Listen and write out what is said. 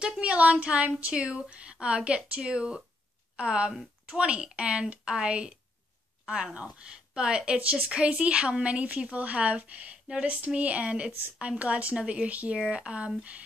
It took me a long time to get to 20, and I don't know, but it's just crazy how many people have noticed me, and I'm glad to know that you're here.